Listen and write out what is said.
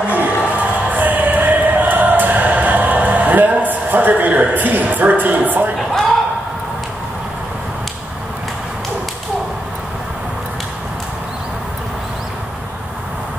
Men's 100 meter T13 final.